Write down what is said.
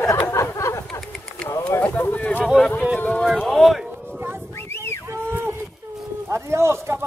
Ahoj. Ahoj. Adios.